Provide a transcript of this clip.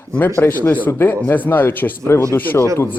Ми прийшли сюди, не знаючи, з приводу чого тут.